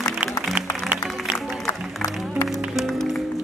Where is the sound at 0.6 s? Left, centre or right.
Right.